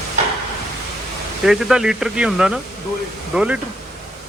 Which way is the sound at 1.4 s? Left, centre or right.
Centre.